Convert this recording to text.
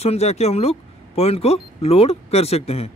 जाके हम लोग पॉइंट को लोड कर सकते हैं।